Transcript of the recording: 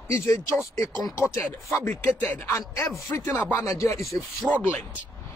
It's just a concocted, fabricated, and everything about Nigeria is a fraudulent.